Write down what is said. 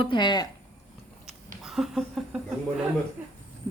แท้ หนังมาหนังมา.